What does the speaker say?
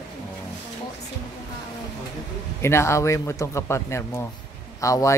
Oh. Po, sino pong kaaway mo? Inaaway mo tong kapartner mo. Away.